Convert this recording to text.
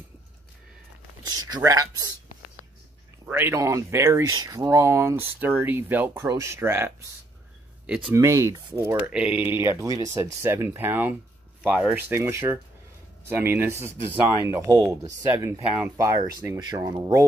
It straps right on, very strong, sturdy Velcro straps. It's made for a, I believe it said 7-pound fire extinguisher. So, I mean, this is designed to hold a 7-pound fire extinguisher on a roll.